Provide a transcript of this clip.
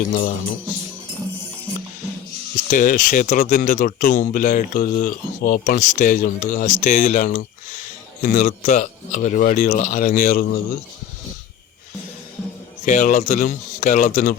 ന്നതാണ്. ക്ഷേത്രത്തിന്റെ തൊട്ട് മുമ്പിലായിട്ടൊരു ഓപ്പൺ സ്റ്റേജുണ്ട്. ആ സ്റ്റേജിലാണ് ഈ നൃത്ത പരിപാടികൾ അരങ്ങേറുന്നത്. കേരളത്തിലും കേരളത്തിന്.